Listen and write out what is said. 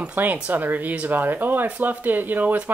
Complaints on the reviews about it. Oh, I fluffed it, you know, with